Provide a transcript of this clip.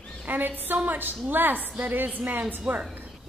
And it's so much less that is man's work.